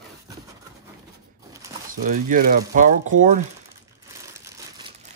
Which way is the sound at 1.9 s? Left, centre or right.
Right.